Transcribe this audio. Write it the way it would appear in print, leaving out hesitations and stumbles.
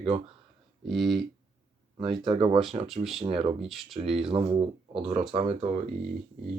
I no i tego właśnie oczywiście nie robić, czyli znowu odwracamy to i